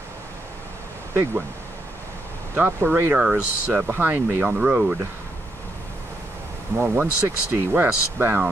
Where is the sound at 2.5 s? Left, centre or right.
Right.